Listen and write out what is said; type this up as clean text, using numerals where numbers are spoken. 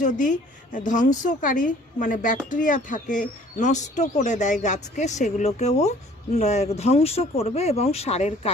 যদি ধ্বংসকারী মানে ব্যাকটেরিয়া থাকে, নষ্ট করে দেয় গাছকে, সেগুলোকেও ধ্বংস করবে এবং সারের কাজ।